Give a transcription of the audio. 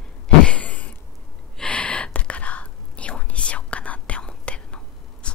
だから2本にしようかなって思ってるの。